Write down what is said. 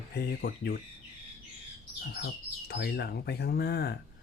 Play กดหยุดนะครับ ถอยหลังไปข้างหน้า